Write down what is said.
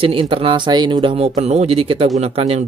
Internal saya ini udah mau penuh, jadi kita gunakan yang